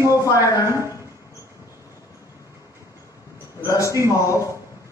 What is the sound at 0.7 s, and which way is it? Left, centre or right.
Speech, right.